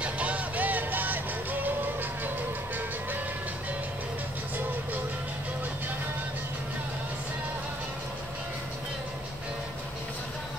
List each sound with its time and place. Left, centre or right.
0.0 s music: centre